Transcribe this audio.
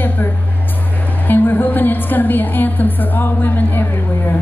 Shepherd, and we're hoping it's going to be an anthem for all women everywhere.